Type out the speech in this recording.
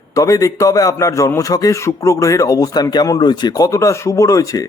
তবে দেখতে হবে আপনার জন্মছকে শুক্র গ্রহের অবস্থান কেমন রয়েছে, কতটা শুভ রয়েছে।